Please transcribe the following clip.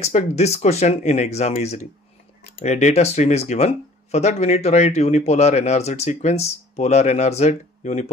Expect this question in exam easily. A data stream is given. For that we need to write unipolar NRZ sequence, polar NRZ, unipolar.